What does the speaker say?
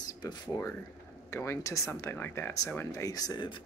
Before going to something like that so invasive.